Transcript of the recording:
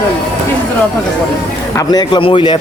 কিছুদিন অপেক্ষা করেন। আপনি একলা মহিলা।